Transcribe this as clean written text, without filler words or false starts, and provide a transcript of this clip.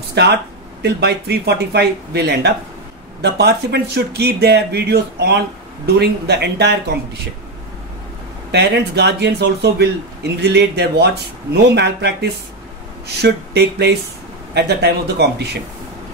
Start till by 3:45 will end up. The participants should keep their videos on during the entire competition. Parents, guardians also will invigilate their watch. No malpractice should take place at the time of the competition.